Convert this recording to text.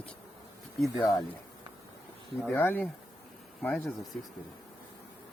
В ідеалі. В ідеалі майже з усіх сторін.